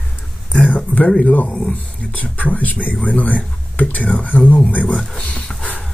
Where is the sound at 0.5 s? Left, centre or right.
Left.